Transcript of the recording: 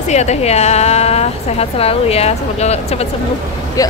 Ya Teh ya, sehat selalu ya, semoga cepat sembuh. Yuk.